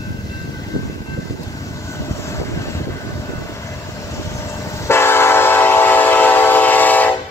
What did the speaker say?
(no speech)